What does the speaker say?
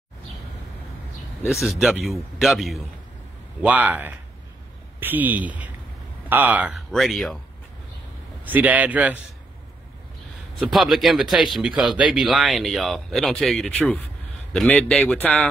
This is WWYPR Radio. See the address? It's a public invitation because they be lying to y'all. They don't tell you the truth. The Midday with Tom.